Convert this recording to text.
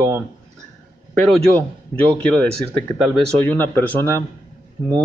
Pero yo quiero decirte que tal vez soy una persona muy